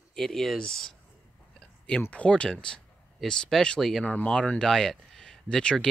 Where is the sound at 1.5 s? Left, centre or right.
Centre.